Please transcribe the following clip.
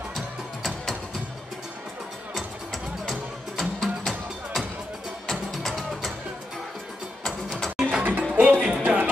Ó kì í dà.